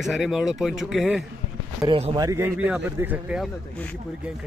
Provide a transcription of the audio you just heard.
सारे मावड़ा पहुंच चुके हैं और हमारी गैंग भी यहाँ पर देख सकते हैं आप, पूरी की पूरी गैंग।